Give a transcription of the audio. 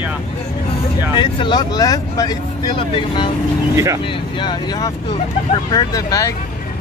Yeah. It's a lot less, but it's still a big amount. Yeah. I mean, yeah, you have to prepare the bag.